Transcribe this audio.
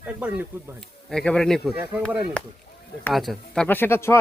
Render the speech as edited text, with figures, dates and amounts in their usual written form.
একবার নিখুঁত ভাই। একেবারে নিখুঁত। একেবারে নিখুঁত। আচ্ছা, তারপর সেটা 6।